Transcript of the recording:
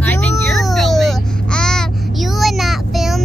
I think you're filming. You are not filming.